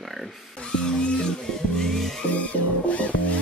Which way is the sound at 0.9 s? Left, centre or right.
Left.